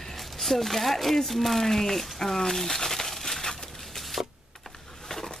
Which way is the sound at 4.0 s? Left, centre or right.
Centre.